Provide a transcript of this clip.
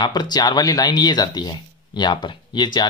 यहाँ पर 4 वाली लाइन ये जाती है, यहाँ पर ये 4।